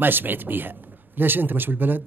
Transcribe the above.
ما سمعت بيها. ليش أنت مش بالبلد؟